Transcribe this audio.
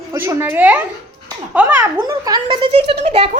ও সোনা রে, ও মা, বুনুর কান বেঁধে দিয়েছো তুমি, দেখো।